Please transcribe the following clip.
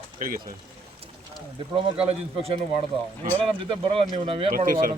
ಬೆಳಿಗ್ಗೆ sir. Diploma college inspection ಮಾಡ್ದೋ. ನೀವೆಲ್ಲ ನಮ್ಮ ಜೊತೆ ಬರಲ್ಲ ನೀವು. ನಾವೇನು ಮಾಡುವ?